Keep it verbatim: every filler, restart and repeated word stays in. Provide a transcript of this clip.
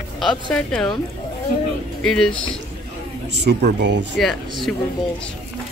Upside down. It is Super Bowls. Yeah, Super Bowls.